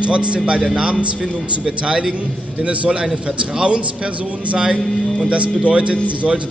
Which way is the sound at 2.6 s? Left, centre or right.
Right.